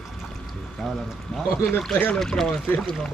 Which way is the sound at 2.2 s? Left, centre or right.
Centre.